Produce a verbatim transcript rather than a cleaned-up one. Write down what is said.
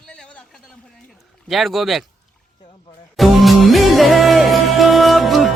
Z, go back.